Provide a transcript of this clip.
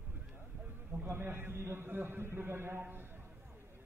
Donc la mère Silly Dancer, triple gagnante.